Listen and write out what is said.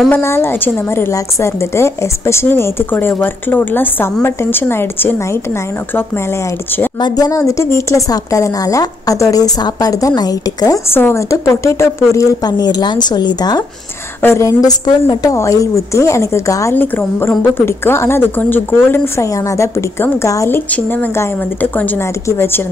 ரொம்ப நாள் ஆச்சு இந்த மாதிரி ரிலாக்ஸாக இருந்துட்டு. எஸ்பெஷலி நேற்றுக்கூடைய ஒர்க் லோட்லாம் செம்ம டென்ஷன் ஆகிடுச்சு. நைட்டு 9 o'clock மேலே ஆகிடுச்சு. மத்தியானம் வந்துட்டு வீட்டில் சாப்பிட்டதுனால அதோடைய சாப்பாடு தான் நைட்டுக்கு. ஸோ வந்துட்டு பொட்டேட்டோ பொரியல் பண்ணிடலான்னு சொல்லி தான் ஒரு 2 ஸ்பூன் மட்டும் ஆயில் ஊற்றி, எனக்கு கார்லிக் ரொம்ப ரொம்ப பிடிக்கும். ஆனால் அது கொஞ்சம் கோல்டன் ஃப்ரை ஆனால் தான் பிடிக்கும். கார்லிக் சின்ன வெங்காயம் வந்துட்டு கொஞ்சம் நறுக்கி வச்சுருந்தேன்.